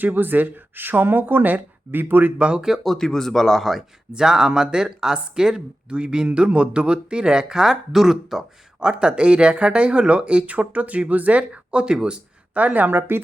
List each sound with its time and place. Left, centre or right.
0.0 s speech: right
2.4 s speech: centre
2.8 s speech: centre
4.1 s speech: centre
8.9 s speech: centre
12.5 s speech: right